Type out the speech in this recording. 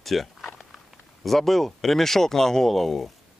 Забыл ремешок на голову.